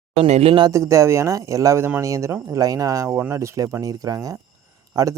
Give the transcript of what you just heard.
So நெல் நாற்றுக்கு தேவையான எல்லா விதமான இயந்திரம் லைனாக ஒன்றா டிஸ்பிளே பண்ணியிருக்கிறாங்க. அடுத்து.